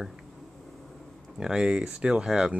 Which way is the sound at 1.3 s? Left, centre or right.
Centre.